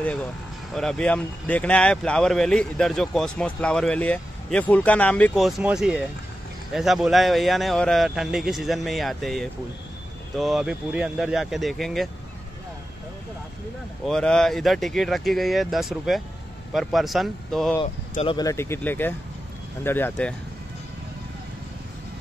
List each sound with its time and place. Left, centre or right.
0.7 s speech: centre
14.0 s speech: centre
18.1 s speech: left; by 20.3 s centre